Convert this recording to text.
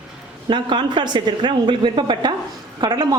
நான் கார்ன்ஃப்ளவர் சேர்த்துருக்கிறேன். உங்களுக்கு விருப்பப்பட்டால் கடலை மாவு.